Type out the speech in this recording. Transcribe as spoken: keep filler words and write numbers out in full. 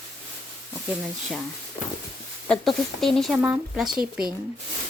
Okay man siya. Tag two fifty ni siya, ma'am, plus shipping.